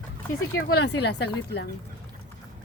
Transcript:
Sisecure ko lang sila, saglit lang.